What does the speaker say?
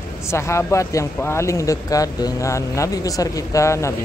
Sahabat yang paling dekat dengan Nabi besar kita, Nabi.